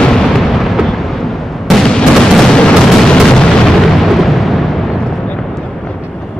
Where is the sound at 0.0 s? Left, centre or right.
Centre.